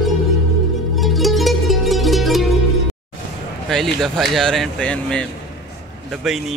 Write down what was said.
पहली दफ़ा जा रहे हैं ट्रेन में, डब्बा ही नहीं।